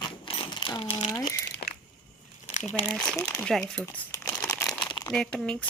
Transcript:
আর এবার আছে dry fruits. এটা একটা মিক্স।